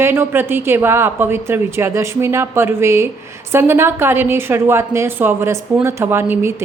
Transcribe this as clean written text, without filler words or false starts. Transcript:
વિજયનો પ્રતીક એવા આ પવિત્ર વિજયાદશમીના પર્વે સંઘના કાર્યની શરૂઆતને 100 વર્ષ પૂર્ણ થવા નિમિત્તે.